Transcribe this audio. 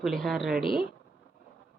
Pulihora ready.